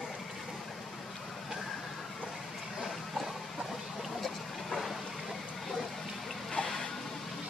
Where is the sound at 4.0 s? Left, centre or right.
Centre.